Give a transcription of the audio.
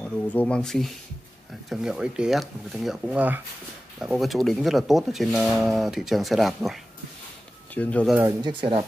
Đồ Romansi, thương hiệu XDS, một cái thương hiệu cũng đã có cái chỗ đứng rất là tốt ở trên thị trường xe đạp rồi, chuyên cho ra đời những chiếc xe đạp.